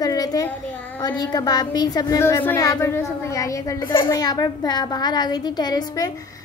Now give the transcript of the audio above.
कर रहे थे और ये कबाब भी सबने दोस्तों यहाँ पर सब तैयारियाँ कर लेते और मैं यहाँ पर बाहर आ गई थी टेरेस पे।